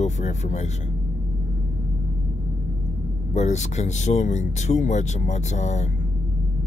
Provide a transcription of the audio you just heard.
For information. But it's consuming too much of my time.